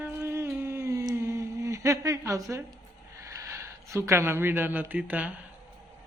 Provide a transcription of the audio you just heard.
আছে সুকানা মিডা না তিতা।